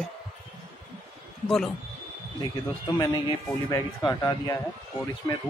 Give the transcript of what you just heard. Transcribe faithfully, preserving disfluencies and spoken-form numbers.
बोलो। देखिए दोस्तों, मैंने ये पॉली बैग इसका हटा दिया है और इसमें।